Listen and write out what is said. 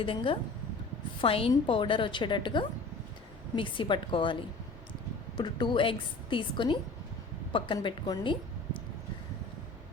విధంగా fine powder వచ్చేటట్టుగా mixie పట్టుకోవాలి. ఇప్పుడు 2 ఎగ్స్ తీసుకొని పక్కన పెట్టుకోండి.